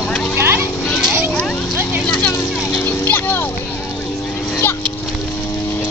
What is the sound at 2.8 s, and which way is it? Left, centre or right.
Vehicle, left.